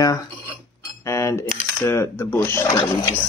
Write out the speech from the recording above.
And insert the bush that we just